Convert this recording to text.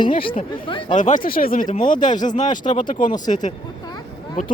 Звісно. Але бачите, що я замітив? Молодець, вже знаєш, треба тако носити. Отак, Бо тут.